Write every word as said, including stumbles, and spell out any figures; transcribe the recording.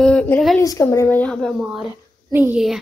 मेरे ख्याल इस कमरे में जहाँ पे अमार है, नहीं ये है।